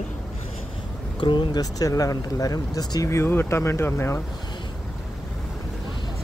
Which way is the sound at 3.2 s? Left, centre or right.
Left.